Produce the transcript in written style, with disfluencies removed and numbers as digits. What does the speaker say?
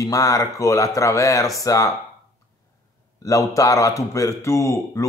Marco, la traversa, Lautaro a tu per tu,